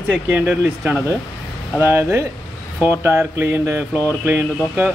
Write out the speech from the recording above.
Check ചെയ്യേണ്ട ഒരു ലിസ്റ്റാണത്. അതായത് 4 tyre cleaned, floor cleaned, ഇതൊക്കെ.